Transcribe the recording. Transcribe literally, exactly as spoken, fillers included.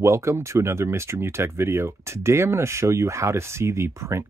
Welcome to another Mister Mutek video. Today I'm gonna show you how to see the print